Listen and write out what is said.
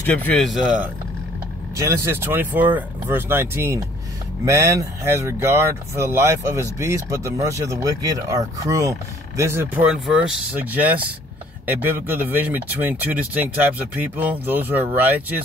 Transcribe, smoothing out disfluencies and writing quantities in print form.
Scripture is Genesis 24, verse 19. Man has regard for the life of his beast, but the mercy of the wicked are cruel. This important verse suggests a biblical division between two distinct types of people, those who are righteous.